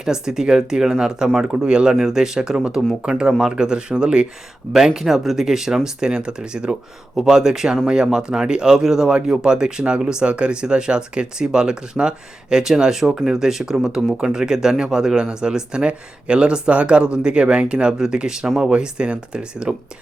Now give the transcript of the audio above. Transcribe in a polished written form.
ಸ್ಥಿತಿಗತಿಗಳನ್ನು ಅರ್ಥ ಮಾಡಿಕೊಂಡು ಎಲ್ಲ ನಿರ್ದೇಶಕರು ಮತ್ತು ಮುಖಂಡರ ಮಾರ್ಗದರ್ಶನದಲ್ಲಿ ಬ್ಯಾಂಕಿನ ಅಭಿವೃದ್ಧಿಗೆ ಶ್ರಮಿಸುತ್ತೇನೆ ಅಂತ ತಿಳಿಸಿದರು. ಉಪಾಧ್ಯಕ್ಷ ಹನುಮಯ್ಯ ಮಾತನಾಡಿ, ಅವಿರೋಧವಾಗಿ ಉಪಾಧ್ಯಕ್ಷನಾಗಲು ಸಹಕರಿಸಿದ ಶಾಸಕ HC Balakrishna, HN Ashok, ನಿರ್ದೇಶಕರು ಮತ್ತು ಮುಖಂಡರಿಗೆ ಧನ್ಯವಾದಗಳನ್ನು ಸಲ್ಲಿಸ್ತೇನೆ. ಎಲ್ಲರ ಸಹಕಾರದೊಂದಿಗೆ ಬ್ಯಾಂಕಿನ ಅಭಿವೃದ್ಧಿಗೆ ಶ್ರಮ ವಹಿಸ್ತೇನೆ ಅಂತ ತಿಳಿಸಿದರು.